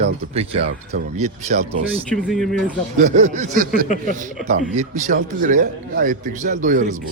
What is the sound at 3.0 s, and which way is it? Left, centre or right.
A man's voice, right.